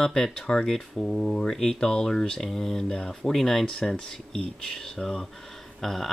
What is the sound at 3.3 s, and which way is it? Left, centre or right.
Speech, centre.